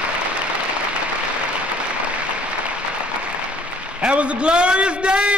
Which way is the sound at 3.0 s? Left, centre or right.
Right.